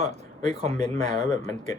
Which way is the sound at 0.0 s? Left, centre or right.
Right.